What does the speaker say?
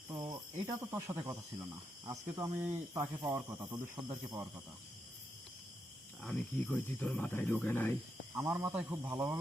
তো এটা তো তোর সাথে কথা ছিল না। আজকে তো আমি তাকে পাওয়ার কথা, তোদের সর্দারকে পাওয়ার কথা। আমি কি কইছি তোর মাথায় ঢোকে নাই? আমার মাথায় খুব ভালোভাবে।